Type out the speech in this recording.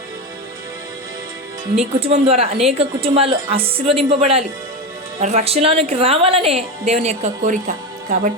నీ కుటుంబం ద్వారా అనేక కుటుంబాలు ఆశీర్వదింపబడాలి, రక్షణలోనికి రావాలనే దేవుని యొక్క కోరిక. కాబట్టి.